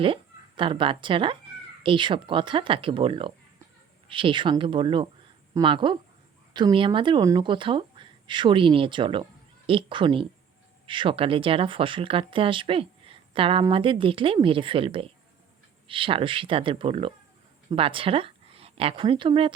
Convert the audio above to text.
তার বাচ্চারা এই সব কথা তাকে বলল। সেই সঙ্গে বলল, মাগো, তুমি আমাদের অন্য কোথাও সরিয়ে নিয়ে চলো এক্ষুনি। সকালে যারা ফসল কাটতে আসবে তারা আমাদের দেখলেই মেরে ফেলবে। সারসী তাদের বলল, বাছারা, এখনই তোমরা এত